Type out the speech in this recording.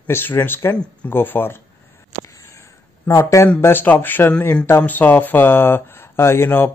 which students can go for. Now 10th best option in terms of